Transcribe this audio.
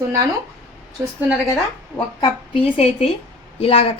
చూస్తున్నారు కదా, ఒక్క పీస్ అయితే ఇలాగ.